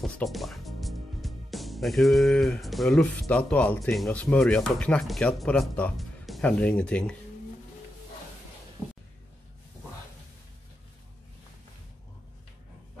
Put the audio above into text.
Som stoppar. Jag har luftat och allting och smörjat och knackat på detta. Händer ingenting.